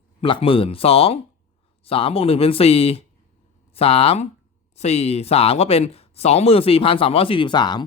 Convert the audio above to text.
หลักหมื่นสอง สามบวกหนึ่งเป็นสี่ สาม สี่สามก็เป็น24,343